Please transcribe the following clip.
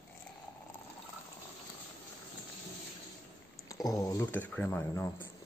Oh, look at crema, you know.